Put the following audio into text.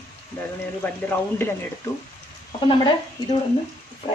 അതുകൊണ്ട് ഞാനൊരു വലിയ റൗണ്ടിൽ അങ്ങ് എടുത്തു. അപ്പം നമ്മുടെ ഇതൂടെ ഒന്ന് ഫ്രൈ.